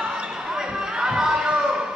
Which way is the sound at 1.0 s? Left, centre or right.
Centre.